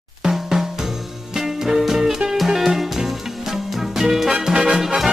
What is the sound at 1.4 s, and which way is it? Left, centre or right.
Music, centre.